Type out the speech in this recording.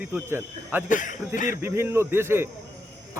হচ্ছেন। আজকে পৃথিবীর বিভিন্ন দেশে।